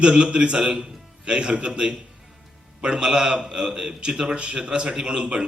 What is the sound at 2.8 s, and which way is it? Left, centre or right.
A man's voice, right.